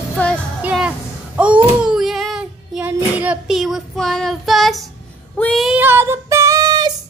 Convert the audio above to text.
Us, yeah. Oh yeah, you need to be with one of us. We are the best.